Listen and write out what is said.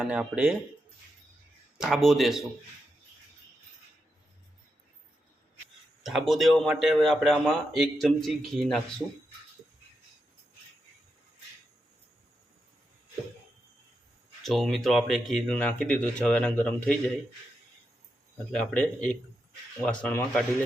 અને આપણે ધાબો દેશું. ધાબો દેવા માટે હવે આપણે આમાં 1 ચમચી ઘી નાખશું. જો મિત્રો, આપણે ઘી નાખી દીધું છે. હવે એને ગરમ થઈ જાય એટલે આપણે એક વાસણમાં કાઢી.